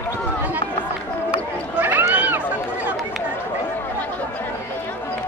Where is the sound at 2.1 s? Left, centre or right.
Right.